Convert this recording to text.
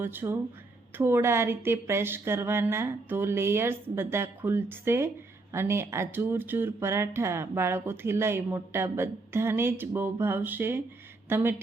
છો. થોડા આ રીતે પ્રેસ કરવાના તો લેયર્સ બધા ખુલશે અને આ ચૂર ચૂર પરાઠા બાળકોથી લઈ મોટા બધાને જ બહુ ભાવશે. તમે.